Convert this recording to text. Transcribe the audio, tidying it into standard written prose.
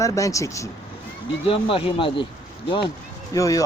Ver ben çekeyim. Bir dön bakayım hadi. Dön. Yo yo.